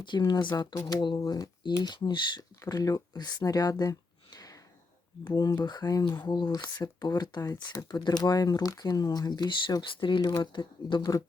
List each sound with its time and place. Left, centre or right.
0.3 s speech: left
1.8 s speech: left
2.6 s speech: left
4.3 s a sound: left
5.3 s speech: left